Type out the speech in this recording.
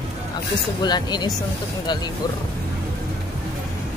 Aku sebulan ini suntuk nggak libur.